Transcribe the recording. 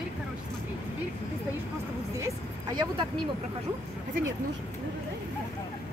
Теперь, короче, смотри, теперь ты стоишь просто вот здесь, а я вот так мимо прохожу. Хотя нет, нужно, знаешь, где?